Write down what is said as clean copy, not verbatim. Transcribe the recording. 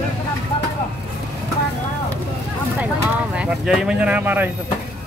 សាច់ល្អមែន គាត់និយាយមិញណាបាត់ហើយ។